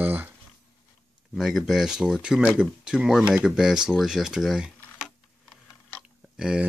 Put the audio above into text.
Mega Bass Lure, two more Mega Bass Lures yesterday. And